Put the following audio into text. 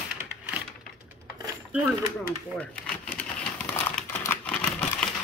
We're going for.